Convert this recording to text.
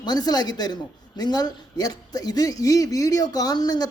മനസ്സിലാക്കി തരുന്നു. നിങ്ങൾ ഇത് ഈ വീഡിയോ കാണുന്നെങ്കിൽ.